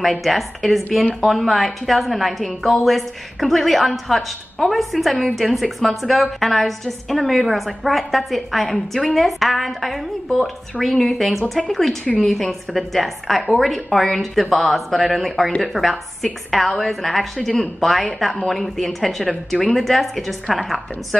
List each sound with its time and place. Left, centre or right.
0.0 s a woman's voice: centre
12.0 s a woman's voice: left
12.3 s a woman's voice: centre